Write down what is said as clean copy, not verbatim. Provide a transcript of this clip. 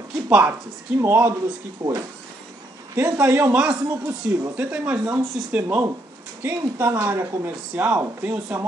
Que partes, que módulos, que coisas. Tenta ir ao máximo possível. Tenta imaginar um sistemão. Quem está na área comercial tem o seu.